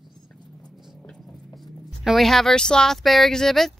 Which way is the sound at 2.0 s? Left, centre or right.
Centre.